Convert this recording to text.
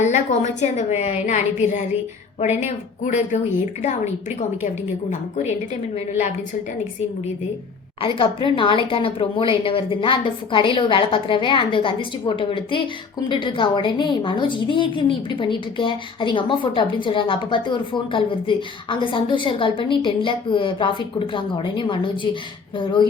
நல்லா கொமைச்சி அந்த என்ன அனுப்பிடுறாரு. உடனே கூட இருக்கிறவங்க எதுக்குடா அவனை இப்படி கொமைக்க அப்படின்னு கேட்கும். நமக்கு ஒரு என்டர்டெயின்மெண்ட் வேணும்ல அப்படின்னு சொல்லிட்டு அன்றைக்கி சீன் முடியுது. அதுக்கப்புறம் நாளைக்கான ப்ரொமோவில் என்ன வருதுன்னா, அந்த கடையில் ஒரு வேலை பார்க்குறவன் அந்த கந்திஷ்டி ஃபோட்டோ எடுத்து கும்பிட்டுட்டு இருக்கான். உடனே மனோஜ், இதே எதுக்கு நீ இப்படி பண்ணிட்டு இருக்க, அது எங்கள் அம்மா ஃபோட்டோ அப்படின்னு சொல்கிறாங்க. அப்போ பார்த்து ஒரு ஃபோன் கால் வருது. அங்கே சந்தோஷ் சார் கால் பண்ணி 10 lakh profit கொடுக்குறாங்க. உடனே மனோஜ் ரோஹிணி.